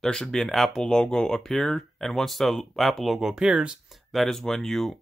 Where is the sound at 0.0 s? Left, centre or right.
Centre.